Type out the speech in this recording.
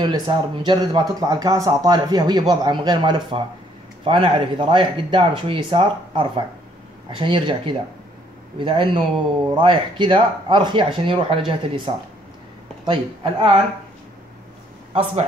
ولا يسار، بمجرد ما تطلع الكاسه اطالع فيها وهي بوضعها من غير ما ألفها، فأنا اعرف إذا رايح قدام شوي يسار ارفع عشان يرجع كذا، وإذا انه رايح كذا ارخي عشان يروح على جهة اليسار. طيب الآن أصبح.